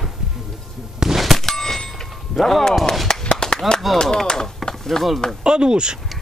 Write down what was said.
Brawo! Brawo! Rewolwer. Odłóż.